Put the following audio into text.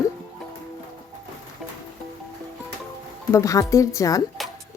বা ভাতের চাল।